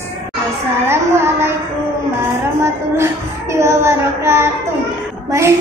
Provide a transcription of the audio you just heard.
Wassalamualaikum warahmatullahi wabarakatuh.